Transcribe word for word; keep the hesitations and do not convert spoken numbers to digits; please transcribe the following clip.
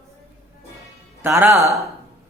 তারা।